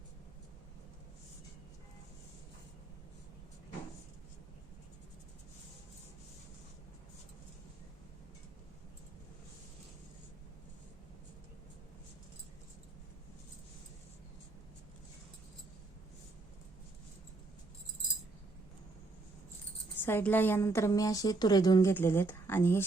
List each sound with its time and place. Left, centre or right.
20.1 s a woman's voice: centre